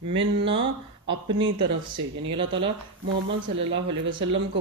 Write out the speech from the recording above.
मिन्ना अपनी तरफ से, यानी अल्लाह ताला मोहम्मद सल्लल्लाहु अलैहि वसल्लम को।